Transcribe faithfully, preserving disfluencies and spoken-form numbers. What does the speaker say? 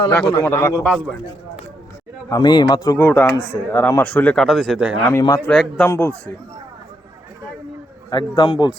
রাখো তোমারটা রাখো। আমি মাত্র গরুটা আনছে আর আমার শরীরে কাটা দিছে দেখেন, আমি মাত্র একদম বলছি, একদম বলছি।